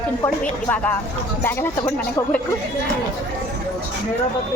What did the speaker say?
ತಿನ್ಕೊಂಡ್ವಿ. ಇವಾಗ ಬ್ಯಾಗೆಲ್ಲ ತೊಗೊಂಡು ಮನೆಗೆ ಹೋಗ್ಬೇಕು.